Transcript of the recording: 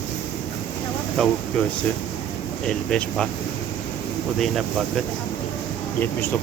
Tavuk göğsü 55 baht. Bu da yine bucket 79.